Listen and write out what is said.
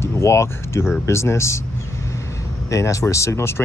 Walk, do her business. And as for the signal strength,